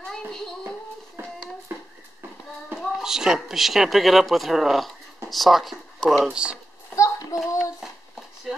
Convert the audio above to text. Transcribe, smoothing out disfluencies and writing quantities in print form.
She can't pick it up with her sock gloves. Sock gloves.